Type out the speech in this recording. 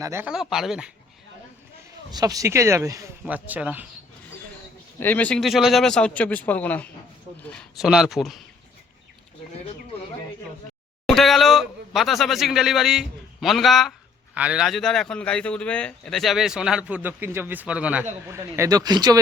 না দেখালেও পারবে না, সব শিখে যাবে বাচ্চারা। এই মেশিনটি চলে যাবে সাউথ 24 পরগনা, সোনারপুর। উঠে গেল বাতাসা মেশিন ডেলিভারি মনগা। আর রাজুদার এখন গাড়িতে উঠবে, এটা যাবে সোনারপুর, দক্ষিণ 24 পরগনা। এই দক্ষিণ 24।